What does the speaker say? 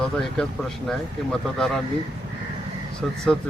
आता एकच प्रश्न आहे की मतदारांनी सतसत.